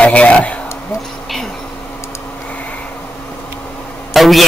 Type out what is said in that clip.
Here. Oh yeah.